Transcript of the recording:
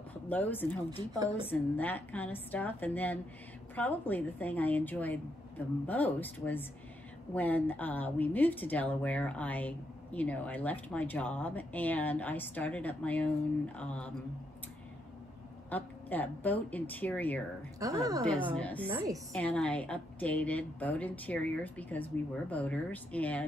Lowe's and Home Depots and that kind of stuff. And then probably the thing I enjoyed the most was when we moved to Delaware, I left my job and I started up my own boat interior business. Nice. And I updated boat interiors because we were boaters, and